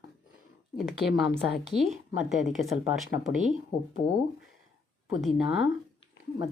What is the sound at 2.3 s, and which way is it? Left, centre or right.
Speech, centre.